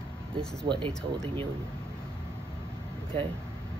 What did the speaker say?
This is what they told the union. Okay?